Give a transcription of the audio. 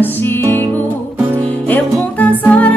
Castigo. Eu conto as horas.